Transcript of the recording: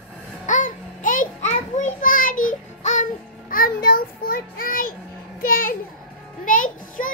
If everybody know Fortnite, then make sure.